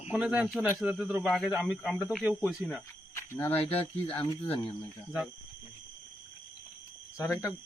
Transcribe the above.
ওখানে জানছো না যাতে দ্রব্য আগে আমরা তো কেউ কইছি না। না না, এটা কি আমি তো জানি না এটা। স্যার একটা।